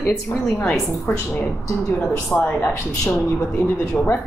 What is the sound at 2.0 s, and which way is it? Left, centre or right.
Speech, centre.